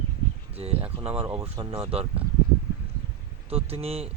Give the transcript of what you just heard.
যে এখন আমার অবসর নেওয়া দরকার। তো তিনি